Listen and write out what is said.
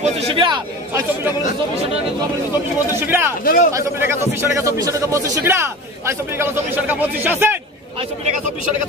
2500 টাকা, 2400 টাকা, 2400 টাকা, 2500 টাকা, 2400 টাকা, 2400 টাকা, 2500 টাকা, 2400 টাকা, 2500 আছেন, 2400 টাকা, 2400 টাকা।